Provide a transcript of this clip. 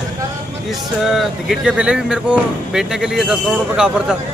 इस टिकट के पहले भी मेरे को बैठने के लिए 10 करोड़ रुपए का ऑफर था।